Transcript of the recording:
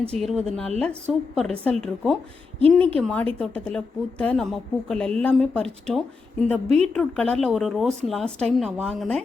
20 நாளில் super result இருக்கும். இன்றைக்கி மாடி தோட்டத்தில் பூத்த நம்ம பூக்கள் எல்லாமே பறிச்சிட்டோம். இந்த பீட்ரூட் கலரில் ஒரு rose last time நான் வாங்கினேன்.